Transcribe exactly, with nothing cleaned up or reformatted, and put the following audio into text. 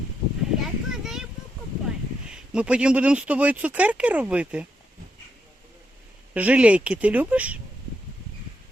Я туди покупаю. Ми потім будемо з тобою цукерки робити. Желейки ти любиш?